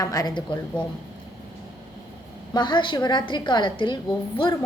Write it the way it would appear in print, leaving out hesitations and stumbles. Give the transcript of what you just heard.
நாம் அறிந்து கொள்வோம். மகா சிவராத்திரி காலத்தில் ஒவ்வொரு